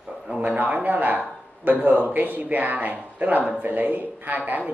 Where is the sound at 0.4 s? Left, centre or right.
Right.